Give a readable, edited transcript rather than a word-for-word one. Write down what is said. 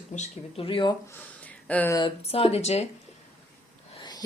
Çıkmış gibi duruyor. Sadece.